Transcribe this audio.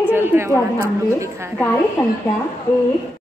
चल रहे हैं वहाँ, तो आप लोग को दिखा रहे हैं। गाड़ी संख्या 1।